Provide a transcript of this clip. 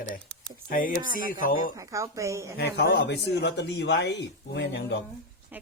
ให้ FC เขา ให้เขาไป ให้เขาเอาไปซื้อลอตเตอรี่ไว้บ่แม่นหยังดอก ให้